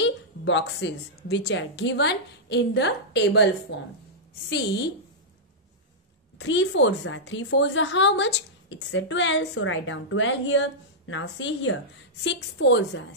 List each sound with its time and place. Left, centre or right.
0.0 s a woman's voice: left
6.3 s a woman's voice: left